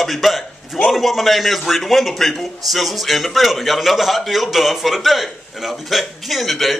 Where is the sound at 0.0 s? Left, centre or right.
Centre.